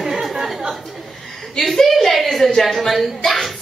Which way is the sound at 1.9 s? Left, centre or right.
Centre.